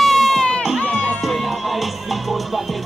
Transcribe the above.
Cazuela, maíz, frijol,